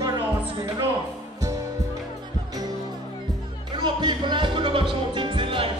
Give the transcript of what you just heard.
Pronounce me, you know. You know people like to go through things in life.